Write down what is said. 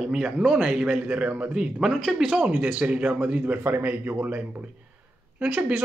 Il Milan non ai livelli del Real Madrid, ma non c'è bisogno di essere il Real Madrid per fare meglio con l'Empoli. Non c'è bisogno.